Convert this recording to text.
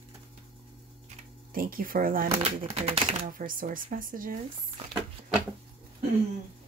Thank you for allowing me to be the clearest channel for source messages.